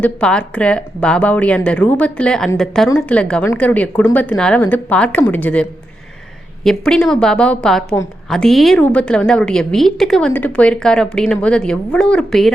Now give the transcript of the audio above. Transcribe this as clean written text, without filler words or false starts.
பார்க்குற பாபாவுடைய அந்த ரூபத்தில் அந்த தருணத்தில் கவன்கருடைய குடும்பத்தினால வந்து பார்க்க முடிஞ்சது. எப்படி நம்ம பாபாவை பார்ப்போம், அதே ரூபத்தில் வந்து அவருடைய வீட்டுக்கு வந்துட்டு போயிருக்காரு அப்படின்னும் போது அது எவ்வளோ ஒரு.